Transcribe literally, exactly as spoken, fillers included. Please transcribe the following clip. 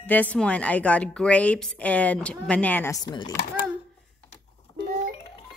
This one, I got grapes and banana smoothie.